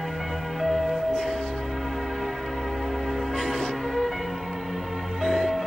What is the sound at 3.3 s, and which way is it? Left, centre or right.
Music, centre.